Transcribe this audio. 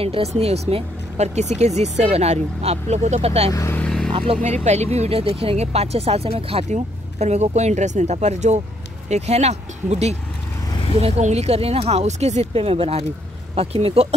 Interest नहीं है उसमें, पर किसी के ज़िद से बना रही हूँ। आप लोगों को तो पता है, आप लोग मेरी पहली भी वीडियो देखे रहेंगे, 5-6 साल से मैं खाती हूँ, पर मेरे को कोई इंटरेस्ट नहीं था। पर जो एक है ना बुढ़ी जो मेरे को उंगली कर रही है ना, हाँ, उसके ज़िद पे मैं बना रही हूँ। बाकी मेरे को।